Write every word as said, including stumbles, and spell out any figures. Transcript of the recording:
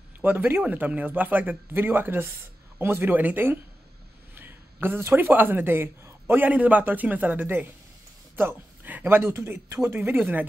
Well, the video and the thumbnails, but I feel like the video I could just almost video anything. Because it's twenty-four hours in a day. All y'all need is about thirteen minutes out of the day. So if I do two, two or three videos in that